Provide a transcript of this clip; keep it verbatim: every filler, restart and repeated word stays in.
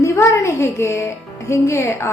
ನಿವಾರಣೆ ಹೇಗೆ, ಹೆಂಗೆ?